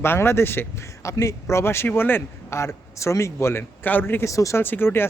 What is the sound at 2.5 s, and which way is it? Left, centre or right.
Speech, left.